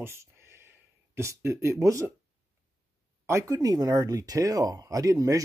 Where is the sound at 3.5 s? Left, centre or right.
Right.